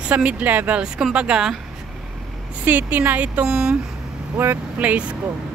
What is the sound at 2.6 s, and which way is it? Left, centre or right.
Speech, right.